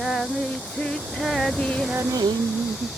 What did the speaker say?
땅을 틀타기 하는.